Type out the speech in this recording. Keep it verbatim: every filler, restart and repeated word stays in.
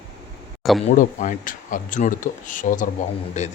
ఇక మూడో పాయింట్, అర్జునుడితో సోదరభావం ఉండేది.